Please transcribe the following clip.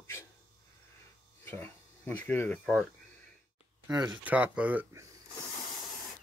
So let's get it apart. There's the top of it.